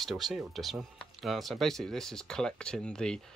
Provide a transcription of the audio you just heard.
Still sealed, this one. So basically this is collecting the